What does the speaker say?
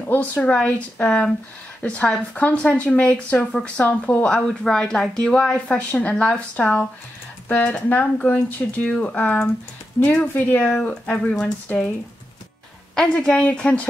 Also write the type of content you make. So for example, I would write like DIY, fashion and lifestyle. But now I'm going to do new video every Wednesday. And again, you can